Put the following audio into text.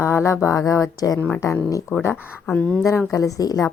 చాలా బాగా వచ్చాయన్నమాట అన్నీ కూడా. అందరం కలిసి ఇలా.